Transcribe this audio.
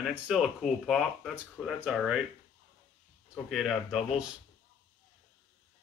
And it's still a cool pop. That's cool. That's all right. It's okay to have doubles.